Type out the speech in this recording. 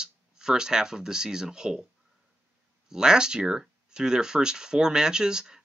First half of the season whole. Last year, through their first 4 matches,